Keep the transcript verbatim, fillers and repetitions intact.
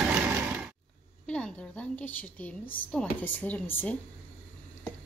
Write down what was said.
Blender'dan geçirdiğimiz domateslerimizi.